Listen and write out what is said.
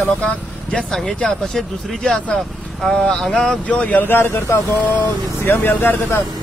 लोकांक जे सांगेचे आहा. तशेंच दुसरी जी आसा, हांगा जो एल्गार करता, जो सीएम एल्गार करता.